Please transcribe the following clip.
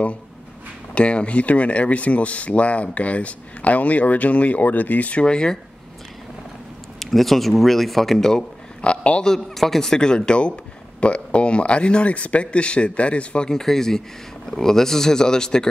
Damn, he threw in every single slab, guys. I only originally ordered these two right here. This one's really fucking dope. All the fucking stickers are dope, but oh my, I did not expect this shit. That is fucking crazy. Well, this is his other sticker.